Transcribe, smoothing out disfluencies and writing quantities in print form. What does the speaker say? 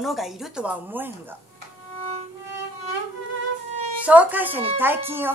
者がいるとは思えんが、総会社に大金を。